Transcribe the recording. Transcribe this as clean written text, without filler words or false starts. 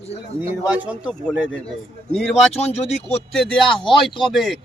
নির্বাচন তো বলে দেবে, নির্বাচন যদি করতে দেয়া হয় তবে।